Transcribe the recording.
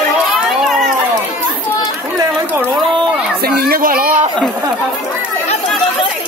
哦，咁靚女過嚟攞咯。成年嘅過嚟攞啊！